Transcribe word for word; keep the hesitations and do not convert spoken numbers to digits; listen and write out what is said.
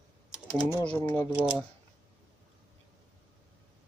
Умножим на два.